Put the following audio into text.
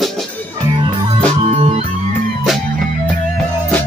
(no speech)